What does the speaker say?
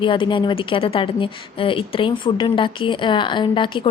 അതിനെ അനുവദിക്കാതെ തടഞ്ഞ് ഇത്രയും ഫുഡ് ഉണ്ടാക്കി.